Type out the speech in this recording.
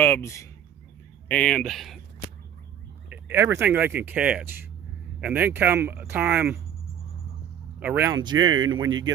And everything they can catch. And then come a time around June when you get